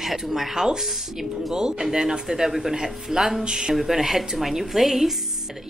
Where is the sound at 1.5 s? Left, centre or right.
Centre.